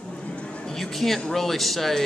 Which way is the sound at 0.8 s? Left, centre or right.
Centre.